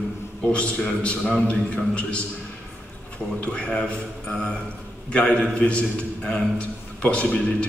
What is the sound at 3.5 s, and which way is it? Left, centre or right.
Speech, centre.